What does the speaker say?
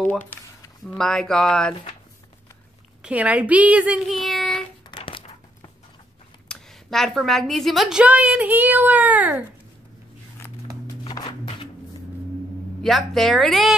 My God. Can I Be is in here. Mad for Magnesium, a giant healer. Yep, there it